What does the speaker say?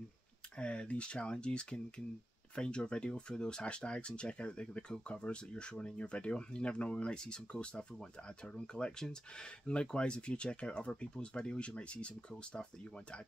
these challenges can find your video through those hashtags and check out the cool covers that you're showing in your video. You never know, we might see some cool stuff we want to add to our own collections. And likewise, if you check out other people's videos, you might see some cool stuff that you want to add.